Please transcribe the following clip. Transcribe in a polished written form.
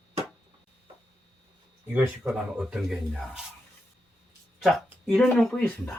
이걸 씻고 나면 어떤 게 있냐. 자, 이런 용법이 있습니다.